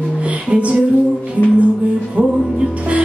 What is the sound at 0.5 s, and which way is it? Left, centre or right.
Music, right.